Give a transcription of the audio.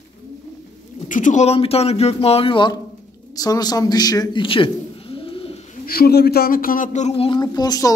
Tutuk olan bir tane gök mavi var. Sanırsam dişi 2. Şurada bir tane kanatları uğurlu posta.